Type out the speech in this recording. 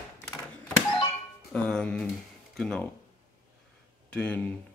Genau. Den